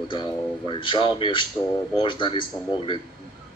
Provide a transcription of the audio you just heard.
Da, žao mi je što možda nismo mogli.